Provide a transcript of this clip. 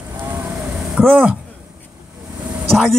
그 자기.